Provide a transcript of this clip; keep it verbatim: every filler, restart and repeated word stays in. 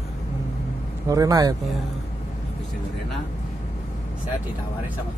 Hmm. Lorena ya, Pak. Ya. Habis di Lorena, saya ditawari sama.